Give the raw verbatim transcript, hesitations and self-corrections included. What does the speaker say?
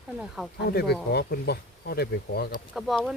เพิ่นน่ะเข้าฝัน เขาได้ไปขอเพิ่นบ่เขาได้ไปขอกับ ก็บอกเพิ่น